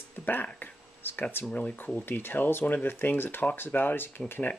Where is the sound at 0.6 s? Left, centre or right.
Left.